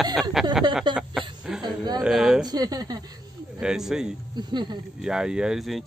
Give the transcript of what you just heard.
É verdade. É isso aí. E aí a gente.